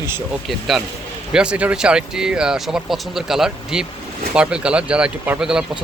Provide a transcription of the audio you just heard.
200, ওকে ডান। Viewers, এটা রয়েছে আরেকটি সবার পছন্দের colour, deep purple colour. যারা একটু পার্পেল কালার পছন্দ।